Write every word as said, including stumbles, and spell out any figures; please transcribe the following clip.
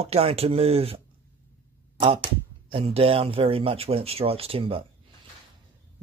Going to move up and down very much when it strikes timber.